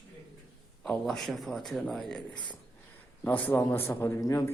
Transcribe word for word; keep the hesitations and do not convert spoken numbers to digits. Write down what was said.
Allah şefaatine nail eylesin. Nasıl anlatsak bilmiyorum.